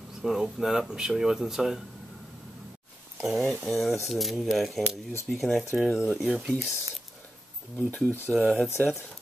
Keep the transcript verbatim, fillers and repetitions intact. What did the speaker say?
Just gonna open that up and show you what's inside. Alright, and this is a new guy. Came with a U S B connector, a little earpiece, the Bluetooth uh, headset.